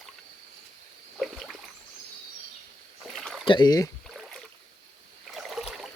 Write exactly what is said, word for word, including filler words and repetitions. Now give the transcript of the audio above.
จะเอ๋